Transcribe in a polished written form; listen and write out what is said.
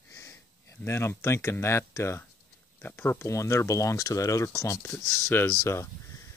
And then I'm thinking that that purple one there belongs to that other clump that says